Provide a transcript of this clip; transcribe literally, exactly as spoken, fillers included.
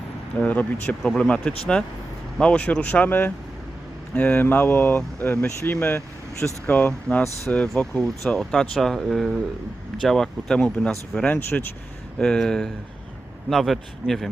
robić się problematyczne. Mało się ruszamy, mało myślimy, wszystko nas wokół, co otacza, działa ku temu, by nas wyręczyć. Nawet, nie wiem,